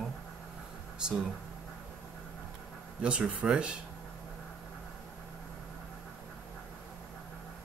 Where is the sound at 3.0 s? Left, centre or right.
Centre.